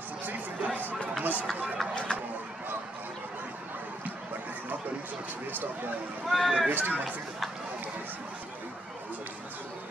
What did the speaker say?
So three fielders must. But if you're not turning, so it's waste of you're wasting one fielder.